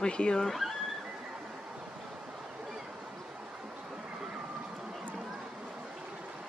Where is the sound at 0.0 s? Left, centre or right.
Left.